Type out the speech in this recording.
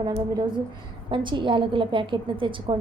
నవమి రోజు మంచి యాలకుల ప్యాకెట్ను తెచ్చుకోండి.